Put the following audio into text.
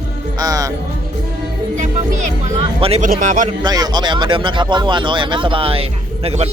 อยากฟังพี่เอกหัวเราะ วันนี้ปทุมมาก็นางเอกออมแอมเหมือนเดิมนะครับเพราะเมื่อวานน้องแอมไม่สบายนั่นคือ